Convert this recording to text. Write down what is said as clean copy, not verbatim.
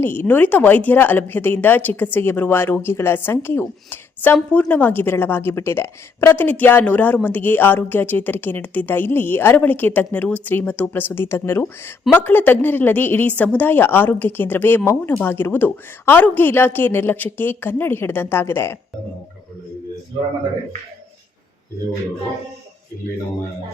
ನುರಿತ ವೈದ್ಯರ ಅಲಭ್ಯತೆಯಿಂದ ಚಿಕಿತ್ಸೆಗೆ ಬರುವ ರೋಗಿಗಳ ಸಂಖ್ಯೆಯು ಸಂಪೂರ್ಣವಾಗಿ ವಿರಳವಾಗಿ ಬಿಟ್ಟಿದೆ. ಪ್ರತಿನಿತ್ಯ ನೂರಾರು ಮಂದಿಗೆ ಆರೋಗ್ಯ ಚೇತರಿಕೆ ನೀಡುತ್ತಿದ್ದ ಇಲ್ಲಿ ಅರವಳಿಕೆ ತಜ್ಞರು, ಸ್ತ್ರೀ ಮತ್ತು ಪ್ರಸೂತಿ ತಜ್ಞರು, ಮಕ್ಕಳ ತಜ್ಞರಿಲ್ಲದೆ ಇಡೀ ಸಮುದಾಯ ಆರೋಗ್ಯ ಕೇಂದ್ರವೇ ಮೌನವಾಗಿರುವುದು ಆರೋಗ್ಯ ಇಲಾಖೆ ನಿರ್ಲಕ್ಷ್ಯಕ್ಕೆ ಕನ್ನಡಿ ಹಿಡಿದಂತಾಗಿದೆ. ನಾವು ಕಬ್ಬಳ್ಳಿ ಇದೇ ಊರವರು. ಇಲ್ಲಿ ನಮ್ಮ.